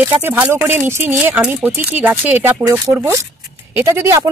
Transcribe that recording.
এটাকে ভালো করে মিশিয়ে নিয়ে আমি প্রতিটি গাছে এটা প্রয়োগ করব। এটা যদি আপনারা